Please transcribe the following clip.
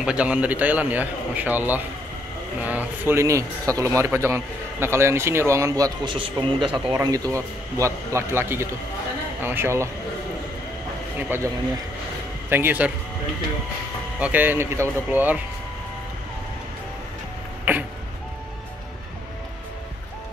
Pajangan dari Thailand ya, Masya Allah. Nah, full ini satu lemari pajangan. Nah, kalau yang di sini ruangan buat khusus pemuda satu orang gitu, buat laki-laki gitu. Nah, Masya Allah. Ini pajangannya. Thank you, sir. Thank you. Oke, ini kita udah keluar.